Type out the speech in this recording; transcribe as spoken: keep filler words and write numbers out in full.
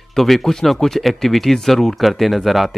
तो वे कुछ ना कुछ एक्टिविटीज जरूर करते नजर आते।